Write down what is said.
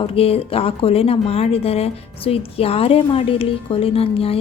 ಅವ್ರಿಗೆ ಆ ಕೊಲೆನ ಮಾಡಿದ್ದಾರೆ. ಸೊ ಇದು ಯಾರೇ ಮಾಡಿರಲಿ, ಕೊಲೆನ ನ್ಯಾಯ.